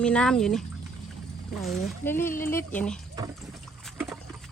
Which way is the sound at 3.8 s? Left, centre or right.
Centre.